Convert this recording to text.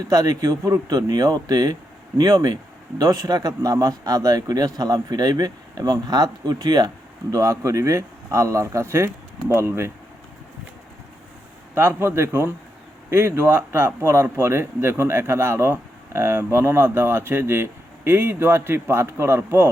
তারিখে উপরোক্ত নিয়মে 10 রাকাত নামাজ আদায় করিয়া সালাম ফিরাইবে এবং হাত উঠিয়া দোয়া করিবে, আল্লাহর কাছে বলবে। তারপর দেখুন, এই দোয়াটা পড়ার পরে দেখুন এখানে আরও বর্ণনা দেওয়া আছে যে এই দোয়াটি পাঠ করার পর।